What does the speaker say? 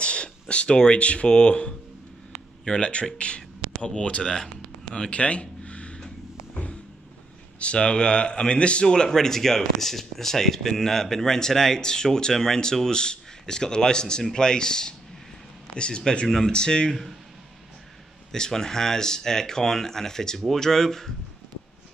Storage for your electric hot water there. Okay. So, I mean, this is all up ready to go. This is, as I say, it's been rented out, short-term rentals. It's got the license in place. This is bedroom number 2. This one has aircon and a fitted wardrobe.